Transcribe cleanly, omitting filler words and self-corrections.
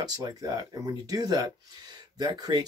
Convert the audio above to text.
Like that. And when you do that, that creates